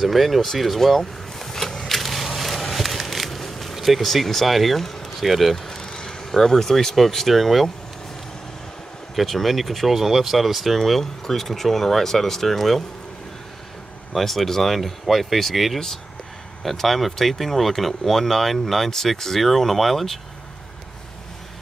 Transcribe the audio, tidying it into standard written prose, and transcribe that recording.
A manual seat as well. Take a seat inside here. So you got a rubber 3-spoke steering wheel. Got your menu controls on the left side of the steering wheel, cruise control on the right side of the steering wheel. Nicely designed white face gauges. At time of taping, we're looking at 19960 on the mileage.